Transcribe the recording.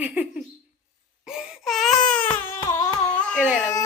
ಇಲ್ಲ ಇಲ್ಲ.